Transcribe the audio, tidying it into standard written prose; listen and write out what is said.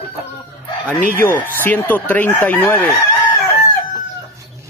Anillo 139.